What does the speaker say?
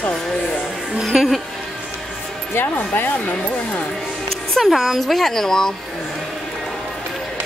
For real. Y'all don't bound no more, huh? Sometimes. We hadn't in a while.